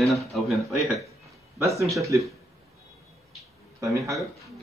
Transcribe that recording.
هنا أو هنا، في اي حتة، بس مش هتلف. فاهمين حاجة؟